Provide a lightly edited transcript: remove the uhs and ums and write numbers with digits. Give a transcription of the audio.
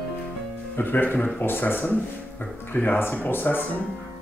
Het werken met processen, met creatieprocessen.